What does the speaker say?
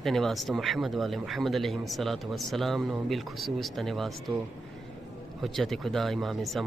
તને વાસ્તો મુહમ્મદ વાલે મુહમ્મદ અલૈહિ સલાતુ વસ્સલામનો, બિલખુસૂસ તને વાસ્તો હુજ્જત ખુદા ઇમામ.